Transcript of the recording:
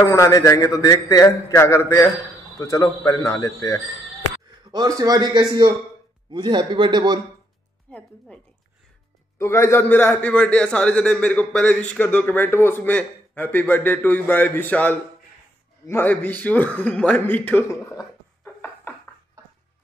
उड़ाने जाएंगे, तो देखते हैं क्या करते हैं। तो चलो पहले नहा लेते हैं। और शिवानी कैसी हो? मुझे हैप्पी बर्थडे बोल। Happy birthday. तो गाइस आज मेरा हैप्पी बर्थडे है, सारे जने मेरे को पहले विश कर दो कमेंट बॉक्स में, happy birthday to my Vishal, my Vishu, my Mithu.